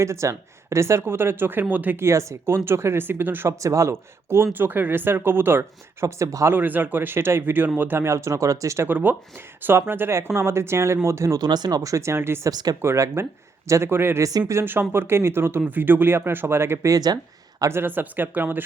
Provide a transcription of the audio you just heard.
পেতে চান, রেসার কবুতরের চোখের মধ্যে কি আছে, কোন চোখের রেসিং পিজন সবচেয়ে ভালো, কোন চোখের রেসার কবুতর সবচেয়ে ভালো রেজাল্ট করে, সেটাই ভিডিওর মধ্যে আমি আলোচনা করার চেষ্টা করব। সো আপনারা যারা এখন আমাদের চ্যানেলের মধ্যে নতুন আছেন, অবশ্যই চ্যানেলটি সাবস্ক্রাইব করে রাখবেন, যাতে করে রেসিং পিজন সম্পর্কে নিত্য নতুন ভিডিওগুলি আপনারা সবার আগে পেয়ে যান। আর যারা সাবস্ক্রাইব করে আমাদের